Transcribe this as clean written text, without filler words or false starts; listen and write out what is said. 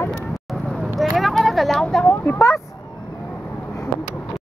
Kaya ko nagalaw ako. Hipas!